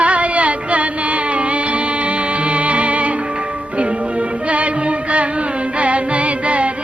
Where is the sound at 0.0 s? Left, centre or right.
Right.